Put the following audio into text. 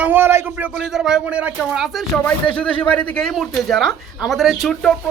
আসসালামু আলাইকুম প্রিয় কলিজার ভাই বোনেরা, কেমন আছেন সবাই? দেশে দেশে বাইরে থেকে এই মুহূর্তে যারা আমাদের এই ছোট্ট।